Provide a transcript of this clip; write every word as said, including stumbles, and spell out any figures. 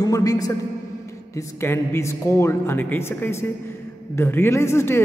Human being સાથે. This can be called, આને કહી શકાય છે, the realized.